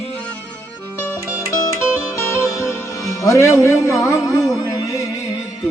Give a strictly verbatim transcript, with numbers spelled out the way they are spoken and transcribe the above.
અરે હું માંગુ ને.